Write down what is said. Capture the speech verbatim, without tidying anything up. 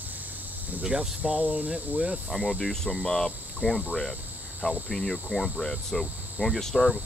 And Jeff's following it with? I'm gonna do some uh, cornbread, jalapeno cornbread. So we're gonna get started with